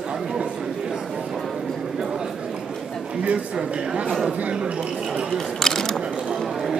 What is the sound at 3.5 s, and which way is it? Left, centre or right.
A woman's voice, right.